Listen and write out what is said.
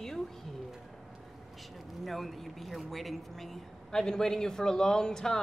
You here? I should have known that you'd be here waiting for me. I've been waiting you for a long time.